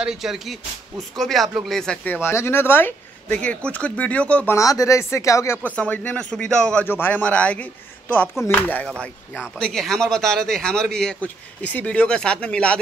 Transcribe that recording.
चरखी, उसको भी आप लोग ले सकते हैं भाई। जुनैद भाई देखिए कुछ कुछ वीडियो को बना दे रहे हैं, इससे क्या होगा आपको समझने में सुविधा होगा, जो भाई हमारा आएगी तो आपको मिल जाएगा भाई। यहाँ पर देखिए हैमर बता रहे थे, हैमर भी है, कुछ इसी वीडियो के साथ में मिला।